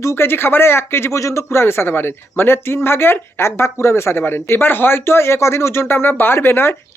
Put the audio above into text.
2 KG খাবারে 1 KG পর্যন্ত কুড়া মেশাতে পারেন, মানে 3 ভাগের 1 ভাগ কুড়া মেশাতে পারেন। এবার হয়তো এ কদিন ওজনটা আপনার বাড়বে না।